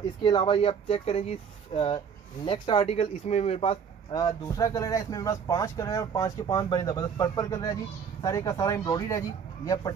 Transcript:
इसके अलावा ये आप चेक करें जी नेक्स्ट आर्टिकल, इसमें मेरे पास दूसरा कलर है। इसमें मेरे पास 5 कलर है और 5 के 5 बड़े ज़बरदस्त पर्पल कलर है जी, सारे का सारा एम्ब्रॉयडरी है जी। यह।